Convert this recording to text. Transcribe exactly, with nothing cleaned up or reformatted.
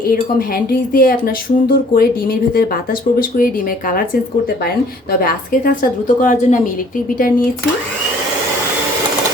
এরকম hand weeks দিয়ে আপনার সুন্দর করে ডিমের ভেতরে বাতাস প্রবেশ করে ডিমের কালার চেঞ্জ করতে পারেন। তবে আজকের কাজটা দ্রুত করার জন্য আমি ইলেকট্রিক বিটার নিয়েছি।